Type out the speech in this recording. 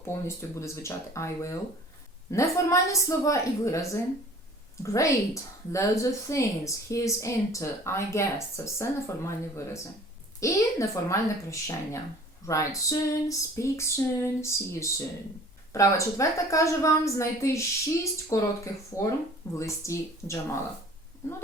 Повністю буде звучати I will. Неформальні слова і вирази. Great, loads of things, he's into, I guess. Це все неформальні вирази. І неформальне прощання. Write soon, speak soon, see you soon. Вправа четверта каже вам знайти шість коротких форм в листі Джамала. Ну,